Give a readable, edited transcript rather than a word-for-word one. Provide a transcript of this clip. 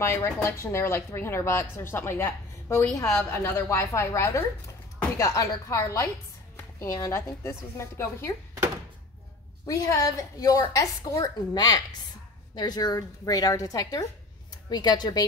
My recollection, they were like 300 bucks or something like that. But we have another Wi-Fi router. We got undercar lights, and I think this was meant to go over here. We have your Escort Max. There's your radar detector. We got your baby.